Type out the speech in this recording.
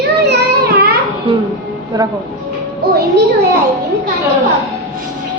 রাখো। ও এমনি হয়ে এমনি কাটতে পারবো।